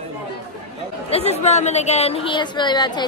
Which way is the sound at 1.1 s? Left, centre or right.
Left.